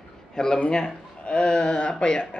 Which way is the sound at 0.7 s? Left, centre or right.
Centre.